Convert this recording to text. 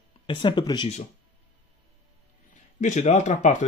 È sempre preciso. Invece dall'altra parte